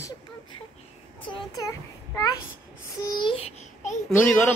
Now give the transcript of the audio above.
नुनी गर।